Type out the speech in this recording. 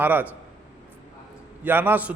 महाराज यांना.